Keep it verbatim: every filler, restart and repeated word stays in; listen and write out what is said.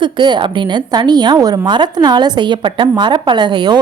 அப்படின்னு தனியாக ஒரு மரத்தினால செய்யப்பட்ட மரப்பலகையோ.